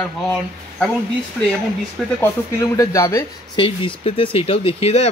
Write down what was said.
Horn এবং display, এবং ডিসপ্লেতে কত কিলোমিটার যাবে সেই ডিসপ্লেতে সেইটাও দেখিয়ে দেয়।